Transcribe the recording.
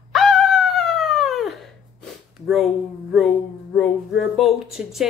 Ah! Row, row, row your boat.